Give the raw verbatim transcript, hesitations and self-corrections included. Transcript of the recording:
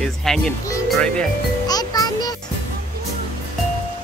Is hanging right there.